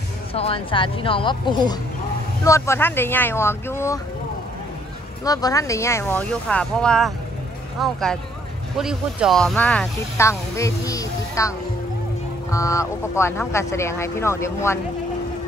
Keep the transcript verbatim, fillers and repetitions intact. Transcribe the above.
สอนสาดพี่น้องว่าปู รถบ่ท่านได้ย้ายออกอยู่ รถบ่ท่านได้ย้ายออกอยู่ค่ะ เพราะว่า เฮากับผู้ที่ผู้จอมาติดตั้งเวทีติดตั้ง อุปกรณ์ทำการแสดงให้พี่น้องเดี๋ยวมวน